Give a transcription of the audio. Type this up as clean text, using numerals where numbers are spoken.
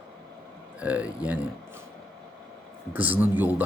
Yəni qızının yoldaşı.